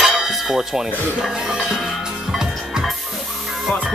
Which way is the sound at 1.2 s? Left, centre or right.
Centre.